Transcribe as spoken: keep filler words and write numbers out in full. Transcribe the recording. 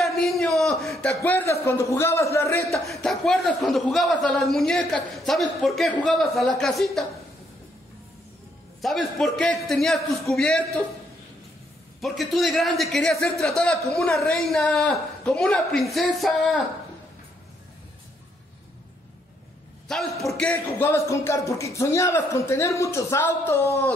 Niño? ¿Te acuerdas cuando jugabas la reta? ¿Te acuerdas cuando jugabas a las muñecas? ¿Sabes por qué jugabas a la casita? ¿Sabes por qué tenías tus cubiertos? Porque tú de grande querías ser tratada como una reina, como una princesa. ¿Sabes por qué jugabas con carros? Porque soñabas con tener muchos autos.